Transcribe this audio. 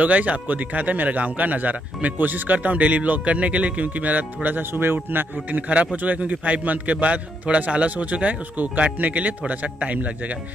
तो गाइस आपको दिखाता है मेरा गांव का नज़ारा। मैं कोशिश करता हूँ डेली ब्लॉग करने के लिए, क्योंकि मेरा थोड़ा सा सुबह उठना रूटीन खराब हो चुका है, क्योंकि 5 मंथ के बाद थोड़ा सा आलस हो चुका है, उसको काटने के लिए थोड़ा सा टाइम लग जाएगा।